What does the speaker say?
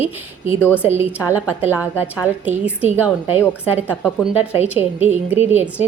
ఈ దోశల్ని చాలా పతలాగా చాలా టేస్టీగా ఉంటాయి. ఒకసారి తప్పకుండా ట్రై చేయండి. ఇంగ్రీడియంట్స్ని.